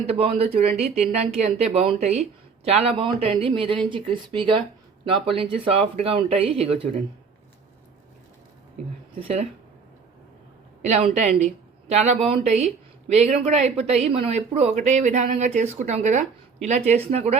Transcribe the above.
ఎంత బాగుందో చూడండి. తినడానికి అంతే బాగుంటాయి, చాలా బాగుంటాయండి. మీద నుంచి క్రిస్పీగా, లోపల నుంచి సాఫ్ట్గా ఉంటాయి. ఇగో చూడండి, ఇగో చూసారా, ఇలా ఉంటాయండి. చాలా బాగుంటాయి. వేగం కూడా అయిపోతాయి. మనం ఎప్పుడు ఒకటే విధానంగా చేసుకుంటాం కదా, ఇలా చేసినా కూడా.